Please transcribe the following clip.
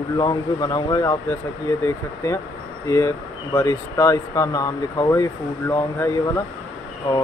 Long भी बना हुआ है, आप जैसा कि ये देख सकते हैं। ये बरिस्टा इसका नाम लिखा हुआ है, ये फूड लॉन्ग है ये वाला। और।